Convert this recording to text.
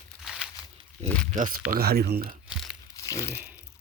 এই গাছ পাকা হাড়ি ভাঙ্গা। এই যে।